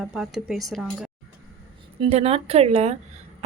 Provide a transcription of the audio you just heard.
பார்த்து பேசுகிறாங்க. இந்த நாட்களில்.